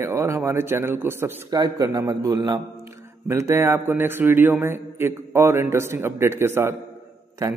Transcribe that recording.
और हमारे चैनल को सब्सक्राइब करना मत भूलना। मिलते हैं आपको नेक्स्ट वीडियो में एक और इंटरेस्टिंग अपडेट के साथ। Thanks.